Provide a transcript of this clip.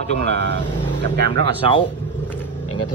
Nói chung là cặp cam rất là xấu. Những cái.